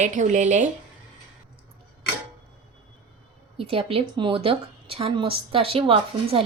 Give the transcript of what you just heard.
ठेवलेले आहे. इथे आपले मोदक छान मस्त असे वाफून झाले.